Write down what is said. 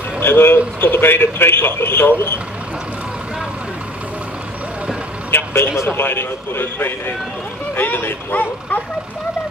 We hebben tot op heden twee slachtoffers over. Ja, bezig met de opleiding voor de 92, 91 over.